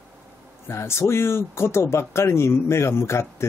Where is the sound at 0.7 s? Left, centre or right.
Left.